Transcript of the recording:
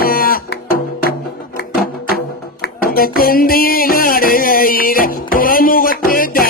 உங்க தொந்தி நாடுகையில துறைமுகத்தில்.